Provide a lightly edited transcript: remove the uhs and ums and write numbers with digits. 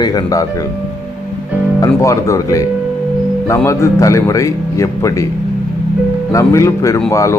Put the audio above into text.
கண்டார்கள். அன்பார்ந்தவர்களே, நமது தலைமுறை எப்படி? நம்மில் பெரும்பாலும்.